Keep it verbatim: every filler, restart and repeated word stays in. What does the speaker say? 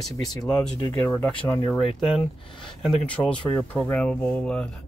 I C B C loves. You do get a reduction on your rate then, and the controls for your programmable uh,